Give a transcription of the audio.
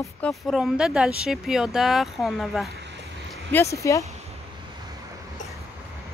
Фуромда дальше пиёда хонава. Биё, София.